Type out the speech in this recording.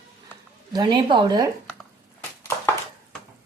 धणे पावडर.